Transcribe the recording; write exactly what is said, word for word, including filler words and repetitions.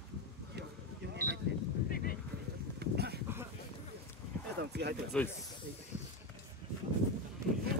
皆さん次入ってそうです。